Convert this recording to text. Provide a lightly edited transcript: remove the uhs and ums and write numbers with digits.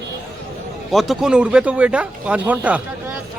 কতক্ষণ উঠবে তবু এটা? 5 ঘন্টা?